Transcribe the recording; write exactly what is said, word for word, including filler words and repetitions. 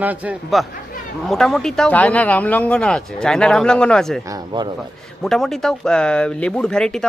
আছে। বাহ, মোটামুটি তাও চায়না রামলঙ্গন আছে। চায়না রামলঙ্গনও আছে। হ্যাঁ, বড় গাছ। মোটামুটি তাও আহ, লেবুর ভ্যারাইটি।